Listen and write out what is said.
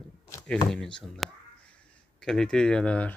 50 ming so'mdan. Kaliteyalar.